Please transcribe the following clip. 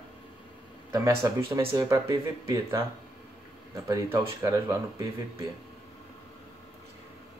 Também essa build também serve para PVP, tá? Dá pra deitar os caras lá no PVP.